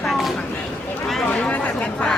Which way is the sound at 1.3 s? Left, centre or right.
Centre.